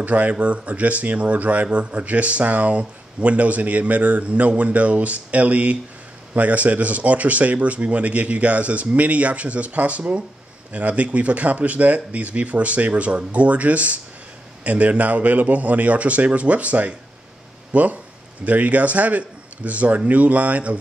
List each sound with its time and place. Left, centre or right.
0.0 s speech: right